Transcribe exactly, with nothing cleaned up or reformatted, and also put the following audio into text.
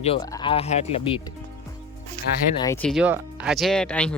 જો આ હે એટલે બીટ આ હે ને, અહીંથી જો આ છે અહીં.